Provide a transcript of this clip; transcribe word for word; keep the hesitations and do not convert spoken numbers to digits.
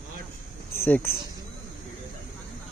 Six.